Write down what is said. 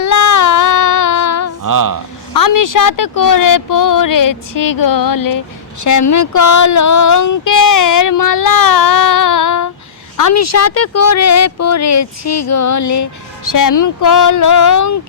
মালা। আমি সাত করে পড়েছি গলে শ্যাম কলঙ্কের মালা। আমি সাত করে পড়েছি গলে শ্যাম কলঙ্কের।